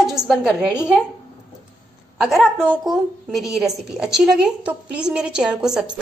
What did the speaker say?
Juice बनकर ready है। अगर आप लोगों को मेरी ये रेसिपी अच्छी लगे तो प्लीज़ मेरे चैनल को सब्सक्राइब।